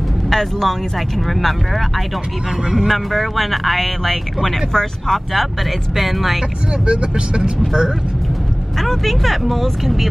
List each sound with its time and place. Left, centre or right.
0.3 s speech: centre
2.9 s speech: centre
4.7 s speech: centre
5.9 s speech: centre
6.9 s speech: right
8.7 s speech: centre